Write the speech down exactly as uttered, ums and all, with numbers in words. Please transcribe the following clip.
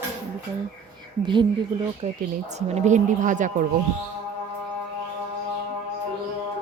এদিকে আমি ভেন্ডিগুলো কেটে নিচ্ছি, মানে ভেন্ডি ভাজা করব।